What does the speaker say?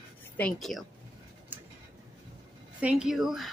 Thank you. Thank you.